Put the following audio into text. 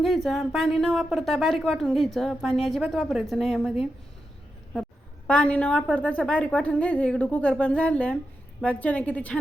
घ्यायचं. पाणी न वापरता बारीक वाटून घ्यायचं, पाणी अजिबात वापरायचं नाही यामध्ये. पाणी न वापरता असं बारीक वाटून घ्यायचं. इकडं कुकर पण झालं आहे. बाग चणे किती छान.